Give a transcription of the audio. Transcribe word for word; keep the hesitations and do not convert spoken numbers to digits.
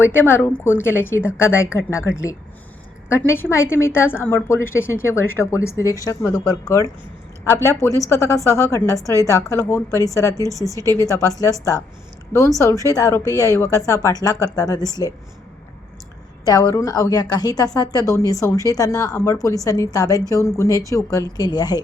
कोयते मारून खून केल्याची धक्कादायक घटना घडली. घटनेची माहिती मिळताच अंबड पोलीस स्टेशनचे वरिष्ठ पोलीस निरीक्षक मधुकर कड आपल्या पोलीस पथकासह घटनास्थळी दाखल होऊन परिसरातील सीसीटीव्ही तपासले असता दोन संशयित आरोपी या युवकाचा पाठलाग करताना दिसले. त्यावरून अवघ्या काही तासात त्या दोन्ही संशयितांना अंबड पोलिसांनी ताब्यात घेऊन गुन्ह्याची उकल केली आहे.